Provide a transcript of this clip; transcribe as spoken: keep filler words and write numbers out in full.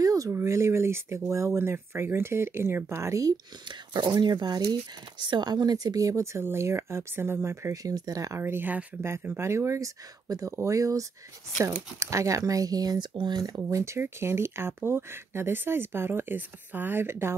Oils really, really stick well when they're fragranted in your body or on your body. So I wanted to be able to layer up some of my perfumes that I already have from Bath and Body Works with the oils. So I got my hands on Winter Candy Apple. Now this size bottle is five dollars.